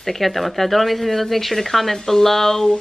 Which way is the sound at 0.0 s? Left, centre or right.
Centre.